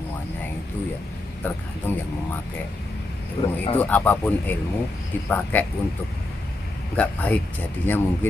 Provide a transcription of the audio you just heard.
Semuanya itu ya tergantung yang memakai ilmu itu. Apapun ilmu dipakai untuk nggak baik jadinya mungkin.